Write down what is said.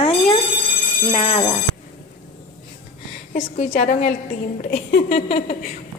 Nada. Escucharon el timbre.